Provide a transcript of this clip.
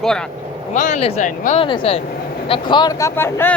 કોરા વાં લે જાય ને વાં લે જાય. આ ખડ કાપા ના.